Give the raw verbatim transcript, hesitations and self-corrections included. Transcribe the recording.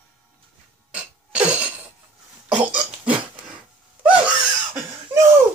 Hold up. No!